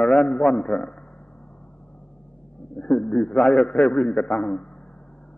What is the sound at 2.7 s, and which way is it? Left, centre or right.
Speech, left.